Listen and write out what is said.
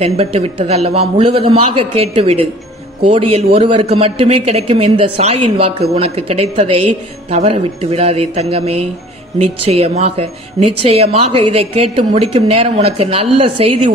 தென்பட்டு விட்டதல்லவா? முழுவதுமாக கேட்டுவிடு. கோடியில் ஒருவருக்கு மட்டுமே கிடைக்கும் இந்த சாயின் வாக்கு உனக்கு கிடைத்ததை தவற விட்டு விடாதே தங்கமே. நிச்சயமாக நிச்சயமாக இதை கேட்டு முடிக்கும் நேரம் உனக்கு நல்ல செய்தி.